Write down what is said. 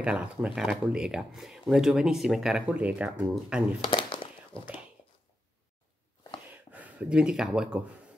Regalato una cara collega, una giovanissima e cara collega, anni fa. Ok. Dimenticavo, ecco.